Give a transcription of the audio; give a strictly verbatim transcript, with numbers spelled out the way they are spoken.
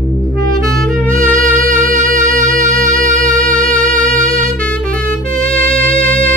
(no speech)